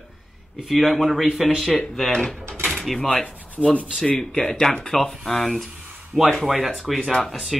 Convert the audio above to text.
If you don't want to refinish it, then you might want to get a damp cloth and wipe away that squeeze out as soon